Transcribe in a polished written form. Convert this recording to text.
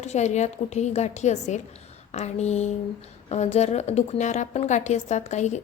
शरीरात कुठेही गाठी असेल आणि जर दुखणाऱ्या पण गाठी असतात काही.